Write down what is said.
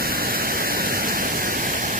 (no speech)